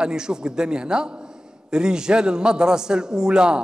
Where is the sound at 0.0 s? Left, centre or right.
Centre.